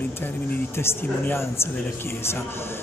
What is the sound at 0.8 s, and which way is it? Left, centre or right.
Speech, left.